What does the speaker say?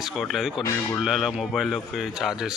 తీసుకోవట్లేదు. కొన్ని గుళ్ళలో మొబైల్కి ఛార్జెస్.